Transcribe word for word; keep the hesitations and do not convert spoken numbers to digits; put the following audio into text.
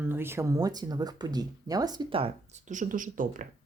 Нових емоцій, нових подій. Я вас вітаю. Це дуже-дуже добре.